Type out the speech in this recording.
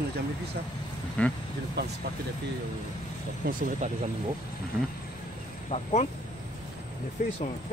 N'ai jamais vu ça. Je ne pense pas que les feuilles soient consommées par des animaux. Par contre, les feuilles sont